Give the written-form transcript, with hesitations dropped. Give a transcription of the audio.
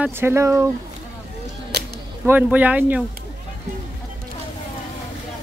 Hello. Buwan, buyain nyo.